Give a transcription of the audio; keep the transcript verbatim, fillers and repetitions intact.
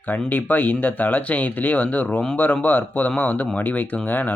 கண்டிப்பாக இந்த தலைச்சயத்துலேயே வந்து ரொம்ப ரொம்ப அற்புதமாக வந்து மடி வைக்குங்க.